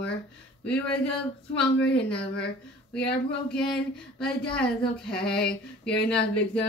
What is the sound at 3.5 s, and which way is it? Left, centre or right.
Female singing, centre.